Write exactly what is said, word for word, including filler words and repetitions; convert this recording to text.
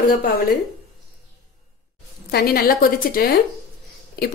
ஒரு கப் அவல். தண்ணி நல்லா கொதிச்சுட்டு இப்போ.